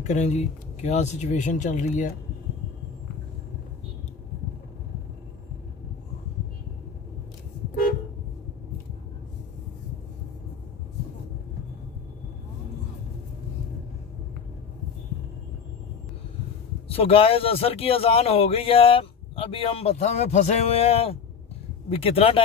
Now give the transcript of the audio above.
करें जी क्या सिचुएशन चल रही है। सो गाइस असर की अजान हो गई है, अभी हम बत्था में फंसे हुए हैं। अभी कितना टाइम।